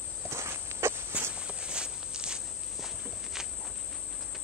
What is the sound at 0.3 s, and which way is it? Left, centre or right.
Walk, right.